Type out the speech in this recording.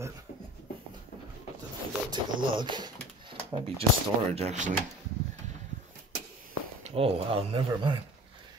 Definitely go take a look. Might be just storage, actually. Oh wow, never mind.